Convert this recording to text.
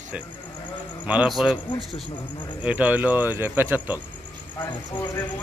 মারার পরে কোন স্টেশনে ঘটনাটা? এটা হইলো যে পেঁচারথল। আচ্ছা।